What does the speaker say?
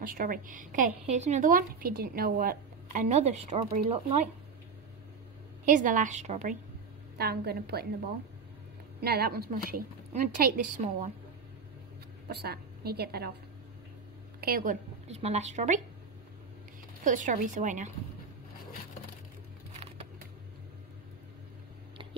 A strawberry. Okay, here's another one. If you didn't know what another strawberry looked like. Here's the last strawberry that I'm going to put in the bowl. No, that one's mushy. I'm going to take this small one. What's that? You get that off. Okay, good. This is my last strawberry. Put the strawberries away now.